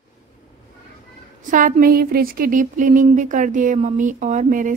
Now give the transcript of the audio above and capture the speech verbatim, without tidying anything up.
साथ में ही फ्रिज की डीप क्लीनिंग भी कर दिए मम्मी और मेरे।